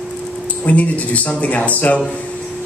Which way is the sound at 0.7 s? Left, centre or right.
Left.